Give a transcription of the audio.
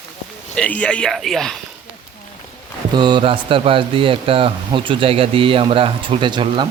তো রাস্তার পাশ দিয়ে একটা উঁচু জায়গা দিয়ে আমরা ছুটে চললাম।